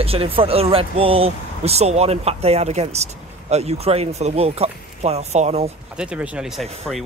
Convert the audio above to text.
In front of the red wall, we saw what impact they had against Ukraine for the World Cup playoff final. I did originally say 3-1.